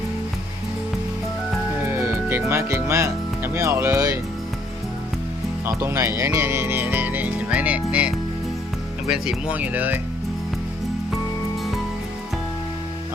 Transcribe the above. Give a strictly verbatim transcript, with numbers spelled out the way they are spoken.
เออเก่งมากเก่งมากยังไม่ออกเลย ออกตรงไหนเนี่ยเนี่ยเนี่ยเนี่ยเนี่ยเห็นไหมเนี่ยเนี่ย มันเป็นสีม่วงอยู่เลย